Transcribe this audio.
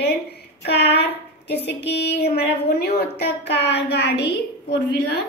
Car, जैसे कि हमारा वो नहीं होता कार, गाड़ी, फोर व्हीलर।